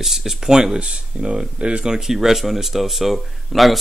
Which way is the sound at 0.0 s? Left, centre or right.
Centre.